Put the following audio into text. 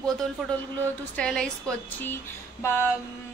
বোতল ফোটলগুলো একটু স্টেরিলাইজ করছি বা।